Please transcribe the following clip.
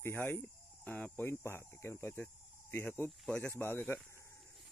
30.5ක්. ඒ කියන්නේ perches 30කුත් perches භාගයක.